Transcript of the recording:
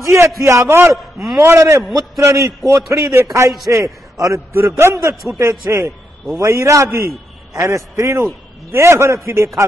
થી આગળ મળ અને મૂત્રની કોથળી દેખાય છે અને દુર્ગંધ છૂટે છે. વૈરાગી, એને સ્ત્રીનું દેહ નથી દેખાતું.